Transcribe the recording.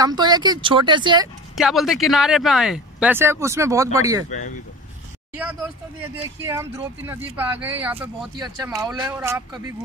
हम तो ये कि छोटे से क्या बोलते किनारे पे आए, वैसे उसमें बहुत बड़ी है। या दोस्तों ये देखिए हम द्रौपदी नदी पे आ गए। यहाँ पे बहुत ही अच्छा माहौल है और आप कभी।